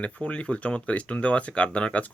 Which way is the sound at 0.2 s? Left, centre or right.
Centre.